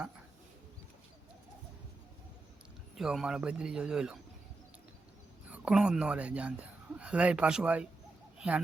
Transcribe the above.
જો મારો ભત્રીજો જોઈ લો, ઘણો જ ન રહે જાન લઈ પાછું આવી.